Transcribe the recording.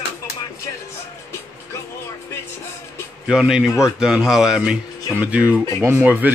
If y'all need any work done, holla at me. I'm gonna do one more video.